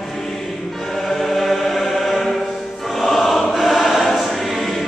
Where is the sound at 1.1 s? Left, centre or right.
Centre.